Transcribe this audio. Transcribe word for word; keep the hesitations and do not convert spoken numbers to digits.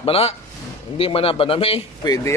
Bana, hindi man na banami. Pwede.